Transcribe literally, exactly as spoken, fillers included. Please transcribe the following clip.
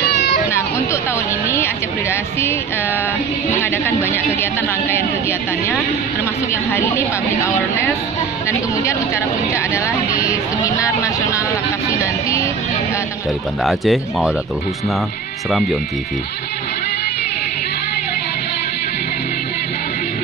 Nah, untuk tahun ini Aceh Peduli ASI eh, mengadakan banyak kegiatan, rangkaian kegiatannya, termasuk yang hari ini public awareness, dan kemudian acara puncak adalah di Seminar Nasional Laktasi nanti. Eh, Dari Banda Aceh, Mawadatul Husna, Serambi On T V.